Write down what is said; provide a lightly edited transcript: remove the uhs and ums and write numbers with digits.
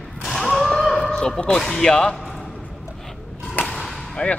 手不够低啊！哎呀。